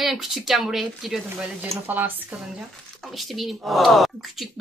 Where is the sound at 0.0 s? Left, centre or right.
Centre.